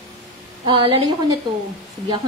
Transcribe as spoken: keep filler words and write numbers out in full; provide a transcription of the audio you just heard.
Uh, lalagyan ko na to. Sige ako.